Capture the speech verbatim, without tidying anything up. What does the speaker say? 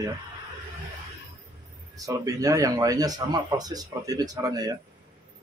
Ya. Selebihnya yang lainnya sama persis seperti ini caranya ya.